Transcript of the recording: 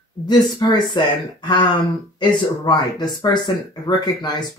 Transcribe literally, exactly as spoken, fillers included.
This person um, is right. This person recognized.